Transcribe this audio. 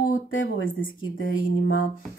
Vă veți deschide inima.